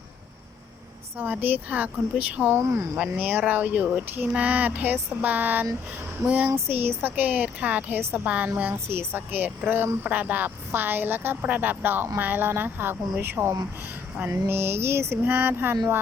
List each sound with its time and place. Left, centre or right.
1.2 s speech: right
2.6 s a sound: right
3.0 s speech: right
6.7 s speech: right
8.7 s speech: right
14.4 s a sound: right